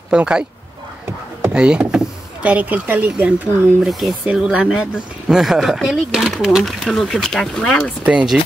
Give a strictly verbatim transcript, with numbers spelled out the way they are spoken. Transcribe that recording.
Pra não cair. Aí. Espera que ele tá ligando pro número aqui, esse celular meu é do... Tô até ligando pro homem que falou que ia ficar com elas. Entendi.